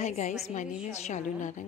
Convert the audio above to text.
Hi guys, my name is Shalu Narang.